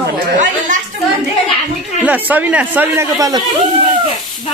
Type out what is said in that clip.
ल सबिनाको पालो।